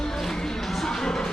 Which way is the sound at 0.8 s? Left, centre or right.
Centre.